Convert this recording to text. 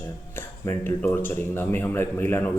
Mental ટોર્ચરિંગના. મેં હમણાં એક મહિલાનો.